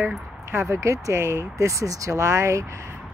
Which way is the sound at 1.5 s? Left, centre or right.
Right.